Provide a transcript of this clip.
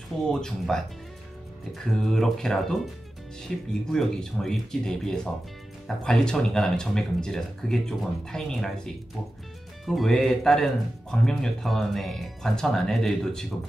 초중반. 그렇게라도 12구역이 정말 입지 대비해서 딱 관리처분 인가나면 전매 금지라서 그게 조금 타이밍을 할 수 있고, 그 외에 다른 광명뉴타운의 관천 안에들도 지금.